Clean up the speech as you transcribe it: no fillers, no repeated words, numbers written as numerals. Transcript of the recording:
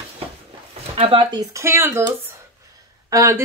I bought these candles. This